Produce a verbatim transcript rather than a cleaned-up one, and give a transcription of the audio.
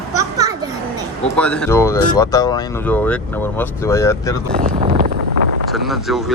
પપ્પા જાને. પપ્પા. જો guys, વાતાવરણ એનું જો એક નંબર મસ્ત ભાઈ. અત્યારે તો જન્નત જેવું.